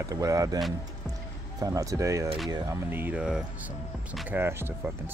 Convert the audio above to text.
After what I done found out today, yeah, I'm gonna need some cash to fucking.